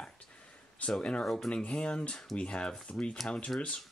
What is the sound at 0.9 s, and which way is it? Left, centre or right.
Speech, centre.